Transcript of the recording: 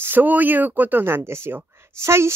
そういうことなんですよ。最